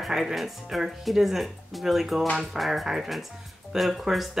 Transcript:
Hydrants, or he doesn't really go on fire hydrants, but of course